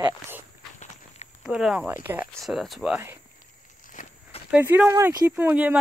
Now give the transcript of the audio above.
Cats. But I don't like cats, so that's why. But if you don't want to keep them, we'll get my.